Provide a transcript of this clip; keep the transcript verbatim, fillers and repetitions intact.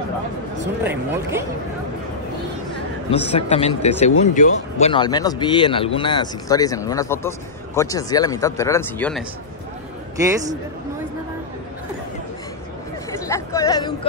¿Es un remolque? No sé exactamente. Según yo, bueno, al menos vi en algunas historias, en algunas fotos, coches así a la mitad, pero eran sillones. ¿Qué es? No es nada. Es la cola de un coche.